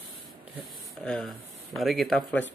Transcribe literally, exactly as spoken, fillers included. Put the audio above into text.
Nah, mari kita flash.